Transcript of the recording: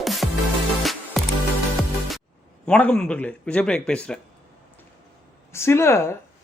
வணக்கம் நண்பர்களே, விஜய் பிரேக் பேசுகிறேன். சில